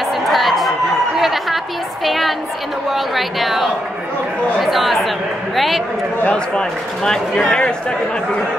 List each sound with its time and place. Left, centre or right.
0.3 s a sound: centre
2.0 s music: centre
2.9 s speech: centre
4.6 s chatter: centre
6.2 s speech: left
7.1 s speech: centre